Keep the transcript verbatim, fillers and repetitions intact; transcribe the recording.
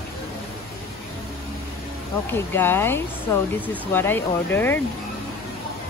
Okay guys, so this is what I ordered.